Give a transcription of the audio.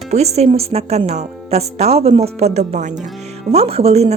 Підписуємось на канал та ставимо вподобання. Вам хвилина.